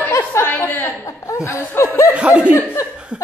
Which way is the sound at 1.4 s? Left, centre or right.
Left.